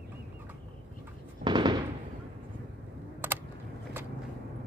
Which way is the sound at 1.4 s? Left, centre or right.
Centre.